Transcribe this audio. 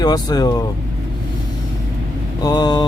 왔어요.